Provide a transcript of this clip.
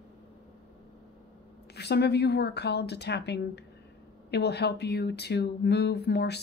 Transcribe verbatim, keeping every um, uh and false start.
For some of you who are called to tapping, it will help you to move more